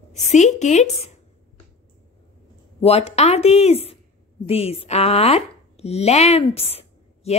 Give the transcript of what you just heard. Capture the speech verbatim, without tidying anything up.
See kids, what are these? These are lamps.